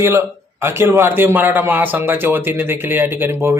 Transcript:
अखिल भारतीय मराठा महासंघाच्या वतीने देखील या ठिकाणी भव्य.